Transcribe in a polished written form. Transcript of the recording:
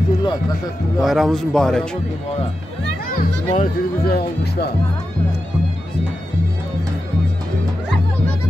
Təşəkkürlər, təşəkkürlər. Bayramınız mübarək. Bayramınız mübarək. İsmail Televiziyaya alqışlar.